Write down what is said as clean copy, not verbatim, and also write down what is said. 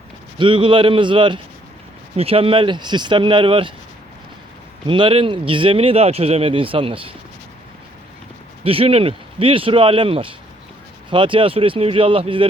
Duygularımız var. Mükemmel sistemler var. Bunların gizemini daha çözemedi insanlar. Düşünün, bir sürü alem var. Fatiha suresinde Yüce Allah bizlere